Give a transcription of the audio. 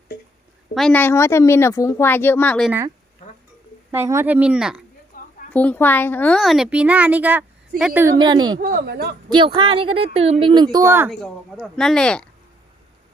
ไม่นายฮ้อยทมินอ่ะฝูงควายเยอะมากเลยนะ นายฮ้อยทมินอ่ะ ฝูงควาย เออเนี่ยปีหน้านี่ก็ได้ตื่มไปแล้วนี่ เพิ่มแล้วเนาะ เกี่ยวข้าวนี่ก็ได้ตื่มอีกหนึ่งตัว นี่ก็ออกมาด้วย นั่นแหละ